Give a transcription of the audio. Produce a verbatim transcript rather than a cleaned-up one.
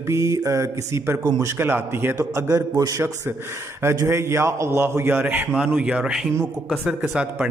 भी किसी पर कोई मुश्किल आती है तो अगर वो शख्स जो है या अल्लाह या रहमान या रहीम को कसरत के साथ पढ़।